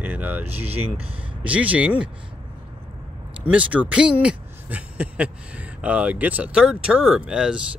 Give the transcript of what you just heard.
And Xi Jinping, Mr. Ping, gets a third term as